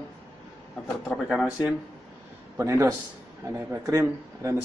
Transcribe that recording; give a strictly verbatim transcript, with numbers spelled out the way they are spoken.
After Tropicana wesim, Bonendos, ada krim, ada.